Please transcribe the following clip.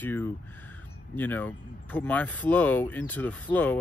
To, you know, put my flow into the flow.